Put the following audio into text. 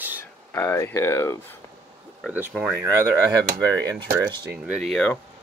I have, or this morning rather, I have a very interesting video.